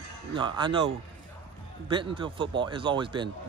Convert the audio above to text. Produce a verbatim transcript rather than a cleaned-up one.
You know, I know Bentonville football has always been.